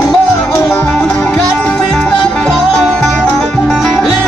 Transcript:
Cotton picks back home.